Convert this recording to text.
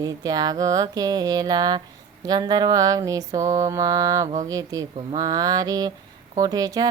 त्याग केला. गंधर्व अग्निसोम भोगिती कुमारी कोठे.